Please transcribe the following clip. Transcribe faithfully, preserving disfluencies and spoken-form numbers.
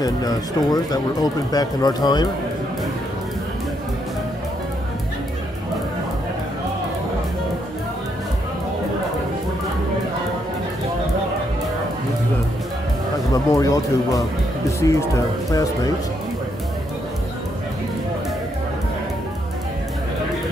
And uh, stores that were open back in our time. This is a, like a memorial to uh, deceased uh, classmates.